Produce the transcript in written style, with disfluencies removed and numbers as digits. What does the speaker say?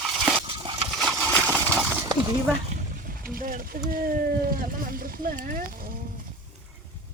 தீபா, இந்த இடத்துக்கு எல்லாம் வந்திருக்குன்னு.